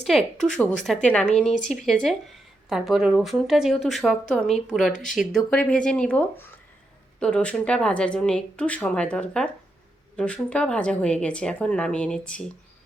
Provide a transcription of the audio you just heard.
একটু সবুজ থাকতে নামিয়ে নিয়েছি ভেজে। তারপরে রসুনটা যেহেতু শক্ত, আমি পুরোটা সিদ্ধ করে ভেজে নিব। তো রসুনটা ভাজার জন্য একটু সময় দরকার। রসুনটাও ভাজা হয়ে গেছে, এখন নামিয়ে নিচ্ছি।